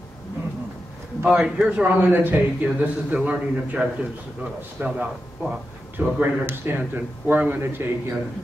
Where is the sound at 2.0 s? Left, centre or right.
Right.